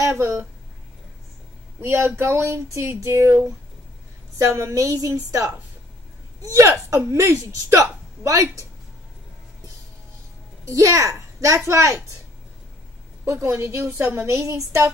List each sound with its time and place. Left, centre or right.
0.1 s speech: right
1.8 s speech: right
4.4 s speech: right
4.9 s a child's voice: right
7.5 s a woman's voice: right
10.6 s a child's voice: right
13.2 s a woman's voice: right
14.2 s speech: right